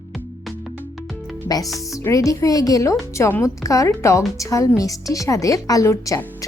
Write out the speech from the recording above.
ব্যাস, রেডি হয়ে গেল চমৎকার টক ঝাল মিষ্টি স্বাদের আলুর চাট।